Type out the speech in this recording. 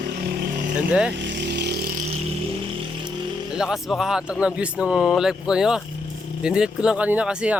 Hindi. Ang lakas makahatak ng views ng live ko kanina. Dinilit ko lang kanina kasi.